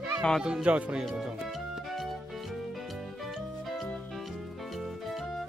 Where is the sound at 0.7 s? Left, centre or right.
Right.